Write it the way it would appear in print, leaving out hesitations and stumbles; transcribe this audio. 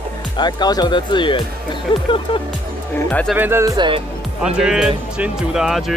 来，高雄的志远。来这边这是谁？阿军，新竹的阿军。